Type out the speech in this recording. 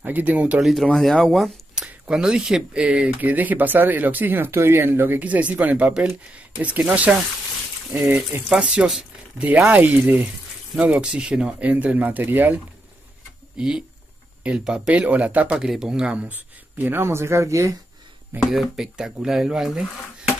Aquí tengo otro litro más de agua. Cuando dije que deje pasar el oxígeno, estoy bien. Lo que quise decir con el papel es que no haya espacios de aire, no de oxígeno, entre el material y el papel o la tapa que le pongamos. Bien, vamos a dejar que me quedó espectacular el balde.